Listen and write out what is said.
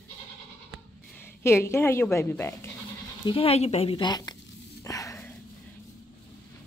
Here, you can have your baby back. You can have your baby back.